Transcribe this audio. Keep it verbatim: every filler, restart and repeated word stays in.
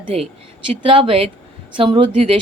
Chitra Vaid, Samruddhi.